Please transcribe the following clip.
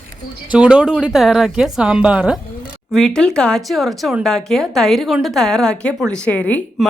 ചൂടോടുകൂടി തയ്യാറാക്കിയ സാമ്പാർ, വീട്ടിൽ കാച്ചി ഉറച്ച് ഉണ്ടാക്കിയ തൈര് കൊണ്ട് തയ്യാറാക്കിയ പുളിശ്ശേരി.